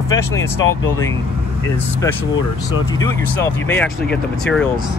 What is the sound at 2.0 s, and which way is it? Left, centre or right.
Speech, centre.